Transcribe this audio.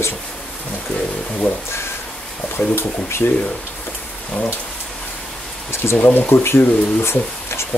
Donc voilà. Après, d'autres ont copié. Voilà. Est-ce qu'ils ont vraiment copié le fond? Je pense.